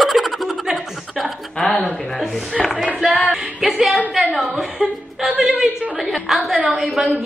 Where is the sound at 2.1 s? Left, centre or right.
Centre.